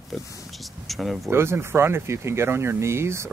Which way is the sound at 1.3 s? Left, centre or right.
Right.